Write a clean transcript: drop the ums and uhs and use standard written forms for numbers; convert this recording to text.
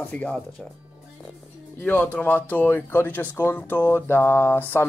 Una figata, cioè. Io ho trovato il codice sconto da Sam.